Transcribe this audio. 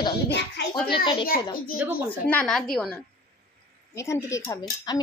দাও দিদি, ওই প্লেটটা রেখে দাও। দেবো কোনটা? না না, দিও না, এখান থেকে খাবে আমি।